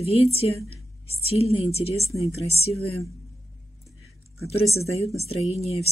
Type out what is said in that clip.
Цвете, стильные, интересные, красивые, которые создают настроение.